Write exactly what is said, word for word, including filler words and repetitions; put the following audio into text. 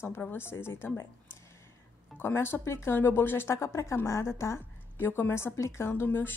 Pra vocês aí também. Começo aplicando, meu bolo já está com a pré-camada, tá? E eu começo aplicando o meu